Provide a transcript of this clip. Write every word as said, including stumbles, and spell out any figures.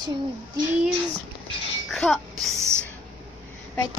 To these cups. Right.